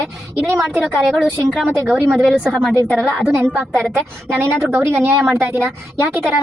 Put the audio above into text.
ಇಲ್ಲಿ ಮಾಡ್ತಿರೋ ಕಾರ್ಯಗಳು ಶಂಕರ ಮತ್ತೆ ಗೌರಿ ಮದುವೆಲೂ ಸಹ ಮಾಡಿರ್ತಾರಲ್ಲ, ಅದು ನೆನಪಾಗ್ತಾ ಇರುತ್ತೆ. ನಾನೇನಾದ್ರೂ ಗೌರಿಗೆ ಅನ್ಯಾಯ ಮಾಡ್ತಾ ಇದ್ದೀನಾ, ಯಾಕೆ ಈ ಥರ?